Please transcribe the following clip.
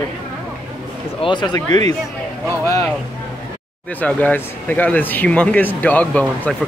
There's all sorts of goodies. Oh wow. Check this out, guys. They got this humongous dog bone. It's like for